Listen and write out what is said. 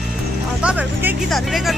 तपाईँहरूको केही गीतहरू रेकर्ड।